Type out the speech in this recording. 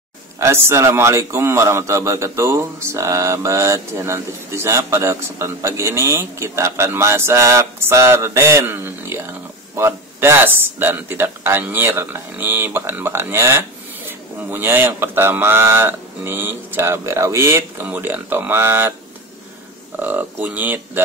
Assalamualaikum warahmatullahi wabarakatuh. Sahabat channel Tisa, pada kesempatan pagi ini kita akan masak sarden yang pedas dan tidak anyir. Nah, ini bahan-bahannya. Bumbunya yang pertama ini cabai rawit, kemudian tomat, kunyit.